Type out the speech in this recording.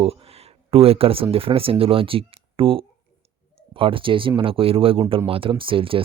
2 acres ఉంది friends. ఇందులోంచి 2 parts చేసి మనకు 20 గుంటలు మాత్రం సేల్ చేస్తారు.